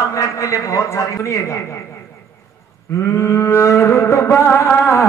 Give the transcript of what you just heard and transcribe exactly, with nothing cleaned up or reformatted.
Minute के लिए बहुत सारी सुनिएगा। रुतबा।